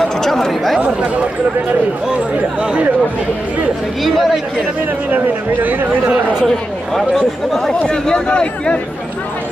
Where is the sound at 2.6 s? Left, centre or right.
Right.